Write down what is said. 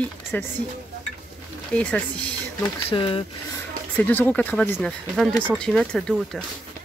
Celle-ci et celle-ci. Donc c'est 2,99 €, 22 cm de hauteur.